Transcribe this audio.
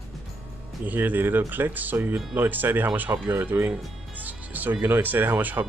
You hear the little clicks, so you know exactly how much hop you're doing. So you know exactly how much hop